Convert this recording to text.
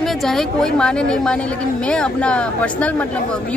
में चाहे कोई माने नहीं माने, लेकिन मैं अपना पर्सनल मतलब व्यू।